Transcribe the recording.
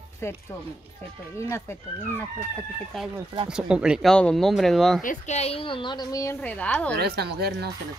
Fetoína, creo que se cae el frasco. Son complicados los nombres, va. Es que hay unos nombres muy enredados. Pero esta mujer no se les